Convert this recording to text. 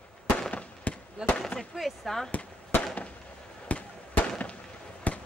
L'altezza è questa?